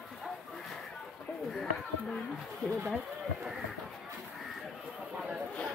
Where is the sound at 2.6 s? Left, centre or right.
Centre.